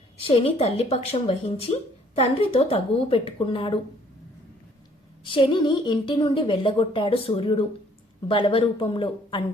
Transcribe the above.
శని తల్లిపక్షం వహించి తండ్రితో తగువు పెట్టుకున్నాడు. శనిని ఇంటి నుండి వెళ్ళగొట్టాడు సూర్యుడు బలవ రూపంలో.